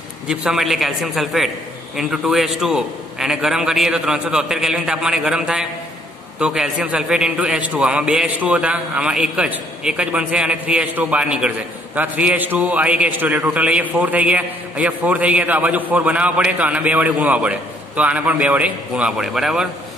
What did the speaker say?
Gypsum એટલે calcium sulphate into 2H2O. એને ગરમ કરીએ તો 373 કેલ્વિન તાપમાને ગરમ થાય, તો calcium sulphate into H2. આમાં બે H2 હતા, આમાં એક જ બનશે અને 3 H2 બહાર નીકળશે. તો આ 3 H2, આ એક H2, એટલે ટોટલ અહીંયા 4 થઈ ગયા. અહીંયા 4 થઈ ગયા, તો આ બાજુ 4 બનાવવા પડે, તો આના બે વડે ગુણવા પડે, તો આને પણ બે વડે ગુણવા પડે, બરાબર?